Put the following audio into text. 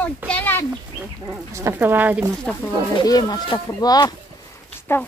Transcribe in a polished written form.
Jalan. Astagfirullahaladzim, astagfirullahaladzim, astagfirullah.